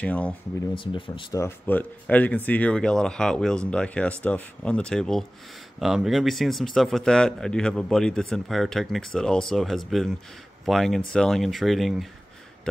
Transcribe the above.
Channel. We'll be doing some different stuff, but as you can see here, we got a lot of Hot Wheels and diecast stuff on the table. You're going to be seeing some stuff with that. I do have a buddy that's in pyrotechnics that also has been buying and selling and trading.